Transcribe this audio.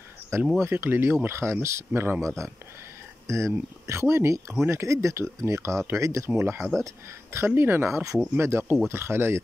الموافق لليوم الخامس من رمضان. إخواني، هناك عدة نقاط وعدة ملاحظات تخلينا نعرف مدى قوة الخلايا.